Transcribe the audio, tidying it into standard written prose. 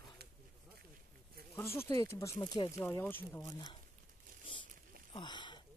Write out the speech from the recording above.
Хорошо, что я эти башмаки одела, я очень довольна.